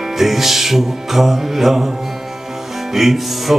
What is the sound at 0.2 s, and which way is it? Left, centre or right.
Music, centre.